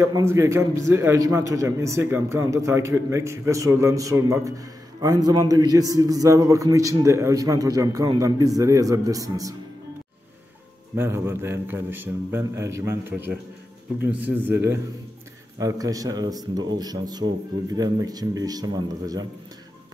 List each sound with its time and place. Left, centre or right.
0.0 s a man's voice: centre
11.0 s a man's voice: centre